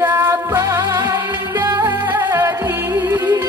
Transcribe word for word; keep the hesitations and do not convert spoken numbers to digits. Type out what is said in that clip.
Bandari.